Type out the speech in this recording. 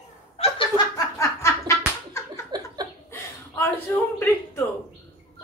অসম্পৃক্ত।